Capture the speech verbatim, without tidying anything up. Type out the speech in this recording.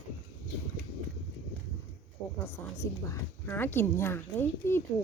โคกละสามสิบบาท หากินยากเลยปู.